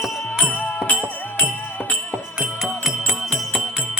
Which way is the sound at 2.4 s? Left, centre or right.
Centre.